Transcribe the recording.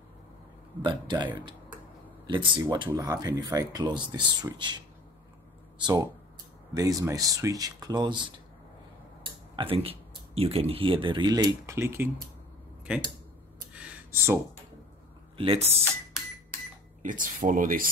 that diode. Let's see what will happen if I close this switch. So there is my switch closed. I think you can hear the relay clicking. Okay, so let's follow this.